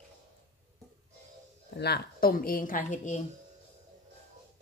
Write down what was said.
ปลาร้าต้มเองค่ะ เฮ็ดเอง